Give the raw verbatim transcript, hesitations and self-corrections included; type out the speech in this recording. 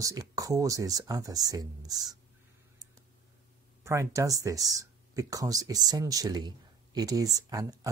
It causes other sins. Pride does this because essentially it is an